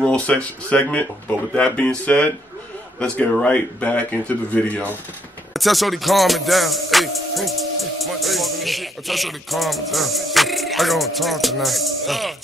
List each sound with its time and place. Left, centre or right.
0.0 s speech: centre
5.5 s music: centre